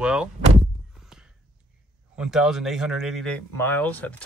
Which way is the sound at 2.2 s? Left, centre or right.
Centre.